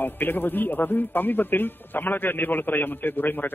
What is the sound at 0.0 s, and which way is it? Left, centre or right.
A man's voice, left.